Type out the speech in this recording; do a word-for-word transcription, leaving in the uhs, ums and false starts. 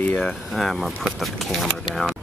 Uh, I'm gonna put the camera down.